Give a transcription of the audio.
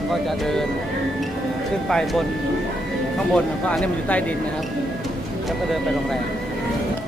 ก็จะเดิน ขึ้นไปบน ข้างบนเพราะอันนี้มันอยู่ใต้ดินนะครับ แล้วก็เดินไปโรงแรม